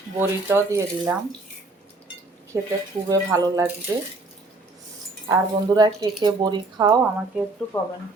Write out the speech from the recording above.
বড়িটাও দিয়ে দিলাম, খেতে খুবই ভালো লাগবে। আর বন্ধুরা, কে কে বড়ি খাও আমাকে একটু কমেন্ট।